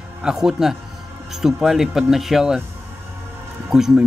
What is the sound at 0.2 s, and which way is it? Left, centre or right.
Speech, centre.